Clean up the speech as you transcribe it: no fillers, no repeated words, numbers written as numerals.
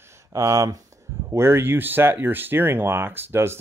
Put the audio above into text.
Where you set your steering locks does